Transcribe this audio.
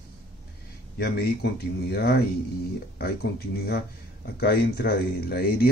Ya me di continuidad y hay continuidad. Acá entra de la aérea.